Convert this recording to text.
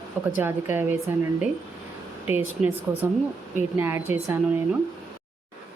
ఒక జాజికాయ వేసానండి. టేస్ట్నెస్ కోసం వీటిని యాడ్ చేశాను నేను.